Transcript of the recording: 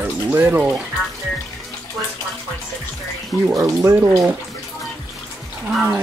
Little. You are little. Hi.